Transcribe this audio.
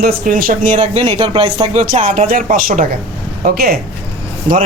Screenshot নিয়ে রাখবেন। এটার প্রাইস থাকবে হচ্ছে 8500 টাকা। ওকে, ধরেন।